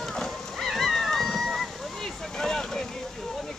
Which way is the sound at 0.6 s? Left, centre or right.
Centre.